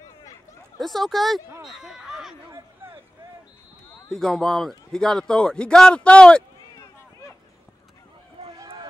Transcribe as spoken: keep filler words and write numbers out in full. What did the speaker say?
It's okay. He gonna bomb it. He gotta throw it. He gotta throw it.